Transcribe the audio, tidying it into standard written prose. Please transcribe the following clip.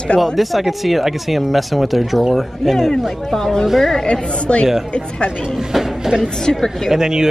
Well, this I could see him messing with their drawer. Yeah, and like fall over. It's like, it's heavy, but it's super cute. And then you